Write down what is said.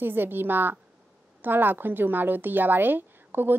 စိစစ်ပြီးမှ သွားလာခွင့်ပြုမှာလို့သိရပါတယ်။ ကိုကို